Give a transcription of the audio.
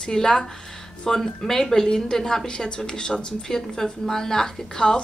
Concealer von Maybelline. Den habe ich jetzt wirklich schon zum vierten, fünften Mal nachgekauft.